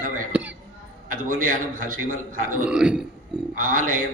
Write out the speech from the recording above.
വേണം. അതുപോലെയാണ് ശ്രീമദ് ഭാഗവതം. ആ ലയം.